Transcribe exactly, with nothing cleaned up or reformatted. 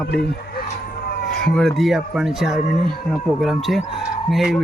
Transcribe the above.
આપણી વર્દી આપવાની છે આર્મીની, એનો પ્રોગ્રામ છે ને એ.